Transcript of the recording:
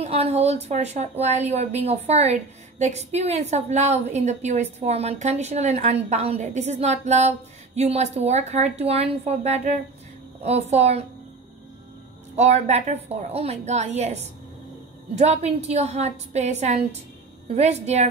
On hold for a short while, you are being offered the experience of love in the purest form, unconditional and unbounded. This is not love you must work hard to earn for better or for or better for. Oh my God, yes. Drop into your heart space and rest there.